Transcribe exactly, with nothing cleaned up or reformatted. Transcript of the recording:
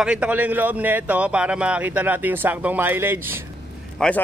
Pakita ko lang yung loob nito para makita natin yung saktong mileage. Okay, so